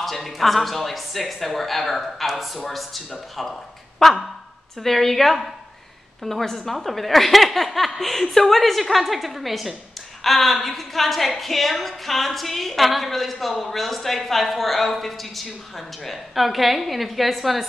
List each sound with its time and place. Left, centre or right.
0.0 s a woman's voice: centre